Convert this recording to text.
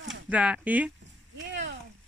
Да, и?